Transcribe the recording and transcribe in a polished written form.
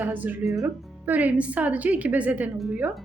hazırlıyorum. Böreğimiz sadece 2 bezeden oluyor.